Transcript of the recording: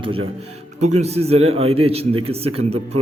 Hoca. Bugün sizlere aile içindeki sıkıntı,